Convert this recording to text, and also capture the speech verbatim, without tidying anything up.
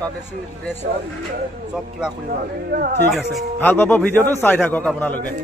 বেছি ড্ৰেছত চব কিবা কৰিব আৰু। ঠিক আছে, ভাল পাব ভিডিঅ'টো, চাই থাকক আপোনালোকে।